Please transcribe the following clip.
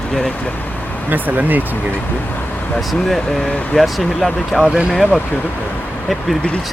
Gerekli. Mesela ne için gerekli? Ya şimdi diğer şehirlerdeki AVM'ye bakıyorduk. Hep birbiri.